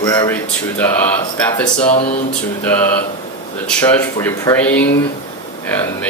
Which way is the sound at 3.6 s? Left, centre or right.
Centre.